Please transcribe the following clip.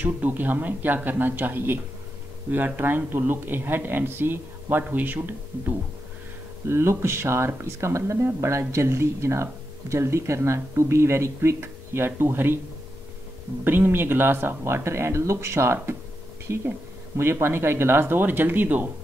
Should do, कि हमें क्या करना चाहिए। We are trying to look ahead and see what we should do. Look sharp, इसका मतलब है बड़ा जल्दी जनाब, जल्दी करना, to be very quick या to hurry. Bring me a glass of water and look sharp, ठीक है, मुझे पानी का एक गिलास दो और जल्दी दो।